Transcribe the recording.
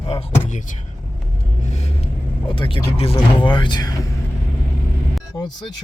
Ахуєть. Отакі дебіли бувають. Оце.